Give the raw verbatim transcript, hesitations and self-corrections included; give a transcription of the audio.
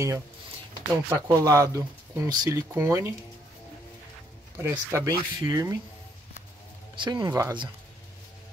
Então tá colado com silicone, parece que tá bem firme. Isso aí não vaza.